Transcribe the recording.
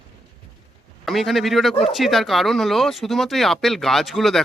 আমি এখানে ভিডিওটা করছি তার কারণ হলো শুধুমাত্র এই আপেল গাছগুলো।